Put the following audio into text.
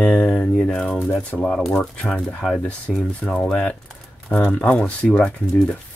And, you know, that's a lot of work trying to hide the seams and all that. I want to see what I can do to